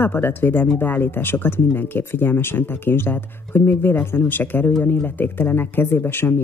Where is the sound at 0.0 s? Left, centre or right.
Left.